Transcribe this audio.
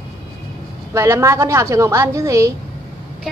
Vậy là mai con đi học trường Hồng Ân chứ gì?